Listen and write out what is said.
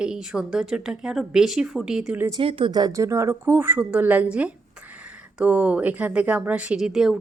এই সৌন্দর্যটাকে আরও বেশি ফুটিয়ে তুলেছে, তো যার জন্য আরও খুব সুন্দর লাগছে। তো এখান থেকে আমরা সিঁড়ি দিয়ে।